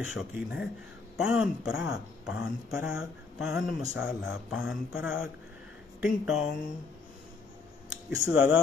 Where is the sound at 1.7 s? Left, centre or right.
Left.